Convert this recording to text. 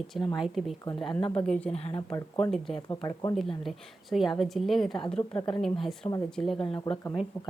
ಹೆಚ್ಚಿನ ಮಾಹಿತಿ ಬೇಕು ಅಂದರೆ, ಅನ್ನಭಾಗ್ಯ ಯೋಜನೆ ಹಣ ಪಡ್ಕೊಂಡಿದ್ರೆ ಅಥವಾ ಪಡ್ಕೊಂಡಿಲ್ಲ ಅಂದರೆ, ಸೊ ಯಾವ ಜಿಲ್ಲೆಗೆ ಅದ್ರ ಪ್ರಕಾರ ನಿಮ್ಮ ಹೆಸರು ಮತ್ತು ಜಿಲ್ಲೆಗಳನ್ನ ಕೂಡ ಕಮೆಂಟ್ ಮುಖಾಂತರ.